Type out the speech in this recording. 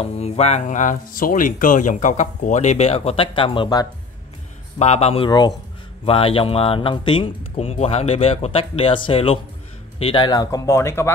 Dòng vang số liền cơ dòng cao cấp của DB Acoustech KM3 330 Pro và dòng nâng tiếng cũng của hãng DB Acoustech DAC luôn. Thì đây là combo đấy các bác.